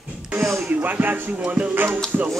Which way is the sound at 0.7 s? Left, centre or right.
Right.